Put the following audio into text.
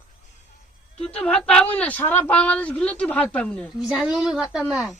তুই তো ভাত পাবি না, সারা বাংলাদেশ ঘুরলে তুই ভাত পাবি না। তুই জানলো আমি ভাত পাম না।